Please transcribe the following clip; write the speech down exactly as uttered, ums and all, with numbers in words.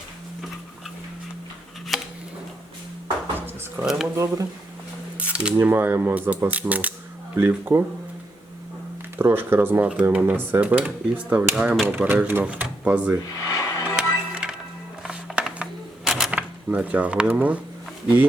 Стискаємо добре. Знімаємо запасну плівку, трошки розматуємо на себе і вставляємо обережно в пази. Натягуємо і